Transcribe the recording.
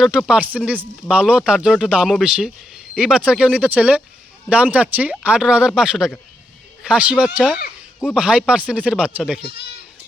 একটু পার্সেন্টেজ ভালো, তার জন্য একটু দামও বেশি। এই বাচ্চা কেউ নিতে চাইলে দাম চাচ্ছি 18,500 টাকা। খাসি বাচ্চা, খুব হাই পার্সেন্টেজের বাচ্চা দেখেন।